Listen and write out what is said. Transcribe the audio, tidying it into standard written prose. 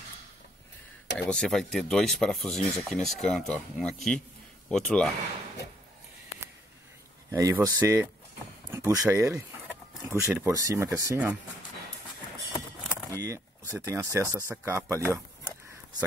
Aí você vai ter dois parafusinhos aqui nesse canto, ó. Um aqui, outro lá. Aí você puxa ele por cima aqui assim, ó. E você tem acesso a essa capa ali, ó. Essa